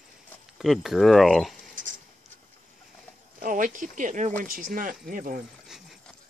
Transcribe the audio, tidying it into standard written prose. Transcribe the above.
Good girl. Oh, I keep getting her when she's not nibbling.